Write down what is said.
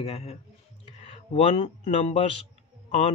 गए हैं। One numbers on.